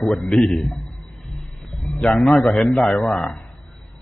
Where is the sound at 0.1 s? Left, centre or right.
Centre.